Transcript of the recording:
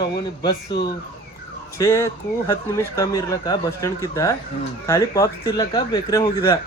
ಅವನಿ bus ಛೇಕು 10 ನಿಮಿಷ ಕಮ್ಮಿ ಇರ್ಲಕ್ಕ bus stand ಕಿದ್ದ ಖಾಲಿ ಪಾಪ್ಸ್ ತಿರ್ಲಕ್ಕ ಬೇಕ್ರೆ ಹೋಗಿದ.